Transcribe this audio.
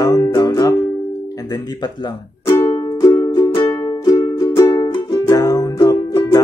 Down, down, up, and then lipat lang. Down, up, up, down.